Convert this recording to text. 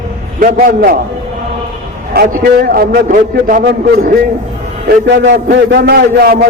ব্যাপার না। আজকে আমরা ধৈর্য ধারণ করছি, এটার অর্থ এটা নয় যে।